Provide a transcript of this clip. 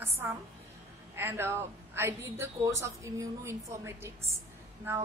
Assam, and I did the course of immunoinformatics. Now